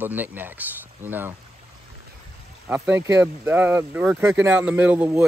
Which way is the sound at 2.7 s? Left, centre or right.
Centre.